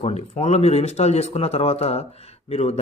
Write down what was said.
ఫోన్లో మీరు ఇన్స్టాల్ చేసుకున్న తర్వాత మీరు.